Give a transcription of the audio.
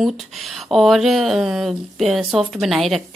और सॉफ्ट बनाए रखते।